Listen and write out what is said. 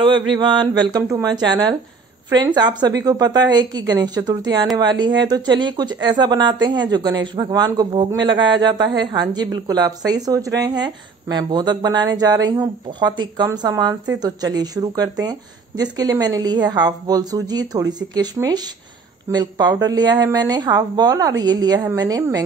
Hello everyone, welcome to my channel. Friends, आप सभी को पता है कि गणेश चतुर्थी आने वाली है, तो चलिए कुछ ऐसा बनाते हैं जो गणेश भगवान को भोग में लगाया जाता है। हाँ जी, बिल्कुल आप सही सोच रहे हैं, मैं मोदक बनाने जा रही हूँ बहुत ही कम सामान से। तो चलिए शुरू करते हैं, जिसके लिए मैंने ली है हाफ बॉल सूजी, थोड़ी सी किशमिश, मिल्क पाउडर लिया है मैंने हाफ बॉल, और ये लिया है मैंने।